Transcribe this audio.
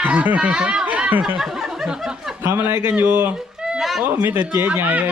ทำอะไรกันอยู่ โอ้ มีแต่เจ๊ใหญ่เลย